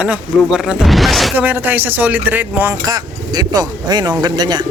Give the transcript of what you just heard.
Ano, blue bar na to. Kasi meron tayo sa solid red, mukhang kak. Ito, ayun oh, ang ganda niya.